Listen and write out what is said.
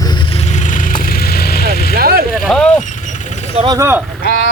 કરો છો? આ.